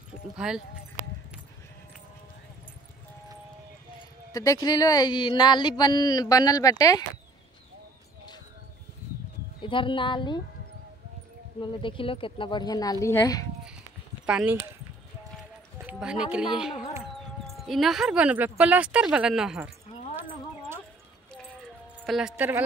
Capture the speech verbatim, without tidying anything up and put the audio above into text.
भइल। तो देख लो ई नाली बन बनल बाटे। इधर नाली मतलब देख लो कितना बढ़िया नाली है पानी बहने के लिए। ई नहर बनल, प्लास्टर वाला नहर, प्लास्टर वाला।